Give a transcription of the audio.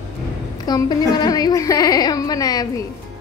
Company वाला नहीं बनाया है, हम बनाए अभी।